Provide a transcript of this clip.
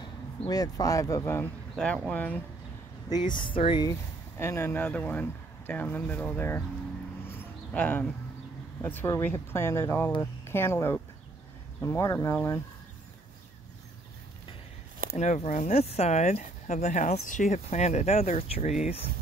We had 5 of them. That one, these 3, and another one down the middle there. That's where we had planted all the cantaloupe and watermelon. And over on this side of the house, she had planted other trees.